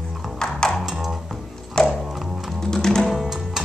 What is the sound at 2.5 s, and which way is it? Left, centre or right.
Music, centre.